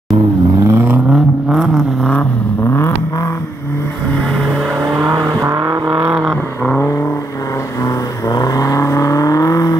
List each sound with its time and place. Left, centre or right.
0.7 s vehicle: right
1.1 s vehicle: centre
5.1 s vehicle: right
5.9 s vehicle: right
7.8 s vehicle: left